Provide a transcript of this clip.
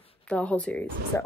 The whole series. So.